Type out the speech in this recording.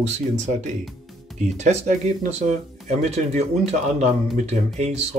ocinsight.de. Die Testergebnisse ermitteln wir unter anderem mit dem